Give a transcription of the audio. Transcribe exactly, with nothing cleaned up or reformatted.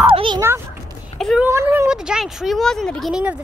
Okay, now, if you were wondering what the giant tree was in the beginning of the